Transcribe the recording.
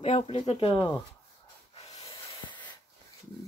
Opening the door.